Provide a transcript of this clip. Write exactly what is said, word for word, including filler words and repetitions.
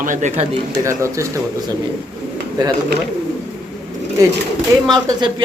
আমি দেখা দিই, দেখা দেওয়ার চেষ্টা করতেছি আমি, দেখা দেন তো ভাই। এই যে এই মাল্টেসের।